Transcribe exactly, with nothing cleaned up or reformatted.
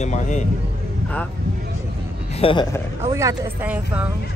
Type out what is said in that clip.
In my hand. Oh. Oh, we got the same phone.